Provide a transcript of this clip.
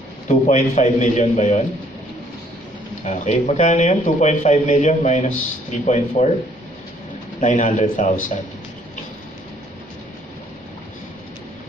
2.5 million ba yon? Okay, magkano yun? 2.5 million minus 3.4? 900,000.